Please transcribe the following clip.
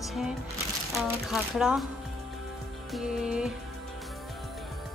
हैं। खाखड़ा ये।